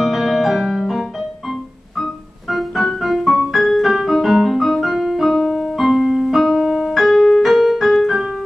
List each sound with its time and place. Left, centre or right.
0.0 s music: centre
2.5 s music: centre
3.5 s piano: centre
5.9 s piano: centre